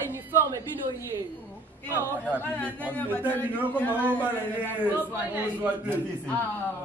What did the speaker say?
Uniforme bino ye. Etali bino koma bana ye ozwa te.